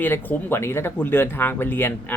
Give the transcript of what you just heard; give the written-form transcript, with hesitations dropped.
มีอะไรคุ้มกว่านี้แล้วถ้าคุณเดินทางไปเรียน